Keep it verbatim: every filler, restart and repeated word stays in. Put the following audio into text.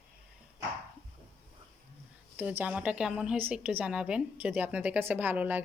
তো জামাটা কেমন হয়েছে একটু জানাবেন যদি আপনাদের কাছে ভালো লাগে।